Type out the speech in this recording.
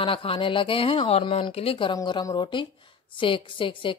खाना खाने लगे हैं और मैं उनके लिए गरम गरम रोटी सेक सेक सेक।